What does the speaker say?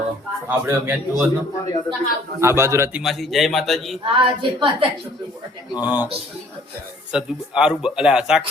આપણે મેચ જુઓ છો. આ બાજુ રતિમાસી, જય માતાજી. હા, જય માતાજી. સદુ આરુ અલ્યા સાક્ષી.